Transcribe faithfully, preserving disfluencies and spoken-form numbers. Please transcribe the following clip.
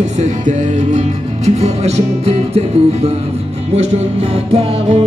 Cette terre, tu ne feras pas chanter tes bobards. Moi je donne ma parole.